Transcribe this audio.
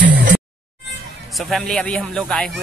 So family अभी हम लोग आए हुए।